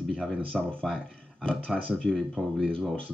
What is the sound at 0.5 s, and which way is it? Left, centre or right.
Speech, centre.